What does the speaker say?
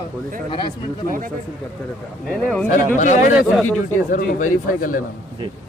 Police वाले की duty मुसलसल करते रहते हैं। नहीं, उनकी ड्यूटी है। उनकी ड्यूटी है सर, वो वेरीफाई कर लेना। जी।